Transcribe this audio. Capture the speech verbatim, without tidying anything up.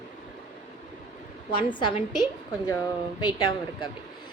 One seventy, கொஞ்சம் வெயிட்டாகவும் இருக்குது அப்படி.